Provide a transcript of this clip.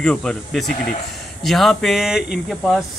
के ऊपर बेसिकली यहाँ पे इनके पास।